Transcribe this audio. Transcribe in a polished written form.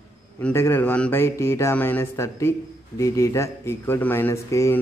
Integral 1 by theta minus 30 d theta equal to minus k.